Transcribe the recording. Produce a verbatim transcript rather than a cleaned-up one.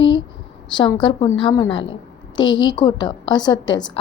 शंकर पुन्हा म्हणाले. तेही खोटं, असत्यच.